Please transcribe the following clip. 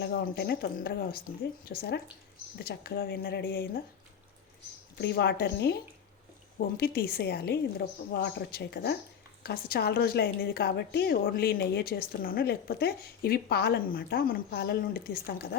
చల్లగా ఉంటేనే తొందరగా వస్తుంది. చూసారా ఎంత చక్కగా వెన్న రెడీ అయిందో. ఇప్పుడు ఈ వాటర్ని వంపి తీసేయాలి. ఇందులో వాటర్ వచ్చాయి కదా, కాస్త చాలా రోజులు అయింది ఇది కాబట్టి ఓన్లీ నెయ్యే చేస్తున్నాను. లేకపోతే ఇవి పాలన్నమాట, మనం పాలల నుండి తీస్తాం కదా.